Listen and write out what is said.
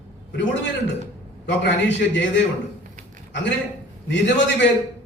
ഒരുപാട് പേരുണ്ട്. ഡോക്ടർ അനീഷ്യ ജയദേവ് ഉണ്ട്. അങ്ങനെ നിരവധി പേർ.